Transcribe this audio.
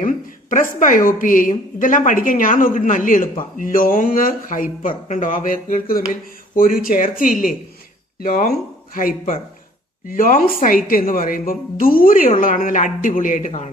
പ്രസ്ബയോപ്പിയയും ഇതെല്ലാം പഠിക്കാൻ ഞാൻ നോക്കിയിട്ട് നല്ല എളുപ്പമാണ്. ലോങ് ഹൈപ്പർ കണ്ടോ, ആ വാക്കുകൾക്ക് തമ്മിൽ ഒരു ചേർച്ചയില്ലേ? Long hyper. Long site എന്ന് പറയുമ്പം ദൂരെയുള്ളതാണ് നല്ല അടിപൊളിയായിട്ട് കാണാം.